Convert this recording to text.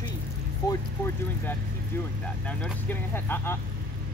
For doing that, keep doing that. Now notice getting ahead.